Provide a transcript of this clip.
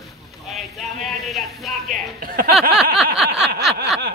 Hey, tell Andy to suck it!